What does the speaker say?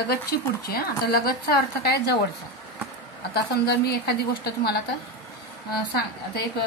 लगतची पुढची. आता लगतचा अर्थ काय? जवळचा. आता समजा मी एखादी गोष्ट तुम्हाला आता सांग, आता एक.